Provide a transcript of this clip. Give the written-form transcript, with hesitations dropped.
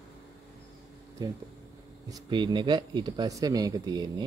Screen එක ඊට පස්සේ මේක තියෙන්නේ.